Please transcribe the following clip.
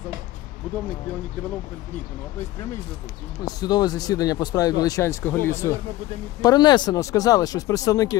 Забудовник Біонік Девелопмент Ніконова. Тобто прямий зв'язок. Судове засідання по справі Біличанського лісу перенесено, сказали, що представники.